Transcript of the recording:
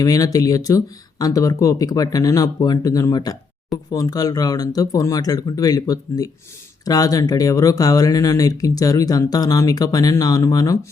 ఏమైనా తెలియచ్చు, అంతవరకు ఓపిక పట్టానని అప్పు అంటుందన్నమాట. ఫోన్ కాల్ రావడంతో ఫోన్ మాట్లాడుకుంటూ వెళ్ళిపోతుంది. రాజు అంటాడు, ఎవరో కావాలని నన్ను ఇరికించారు, ఇదంతా అనామిక పని అని నా అనుమానం.